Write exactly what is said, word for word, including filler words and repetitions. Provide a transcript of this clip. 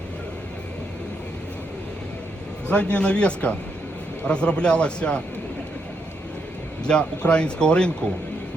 Задня навеска розроблялася для українського ринку.